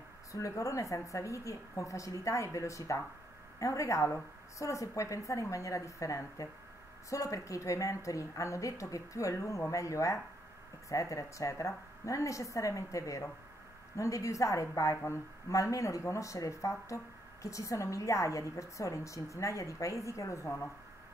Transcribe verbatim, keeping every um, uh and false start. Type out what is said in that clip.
Sulle corone senza viti con facilità e velocità. È un regalo, solo se puoi pensare in maniera differente. Solo perché i tuoi mentori hanno detto che più è lungo meglio è, eccetera, eccetera, non è necessariamente vero. Non devi usare Bicon, ma almeno riconoscere il fatto che ci sono migliaia di persone in centinaia di paesi che lo sono.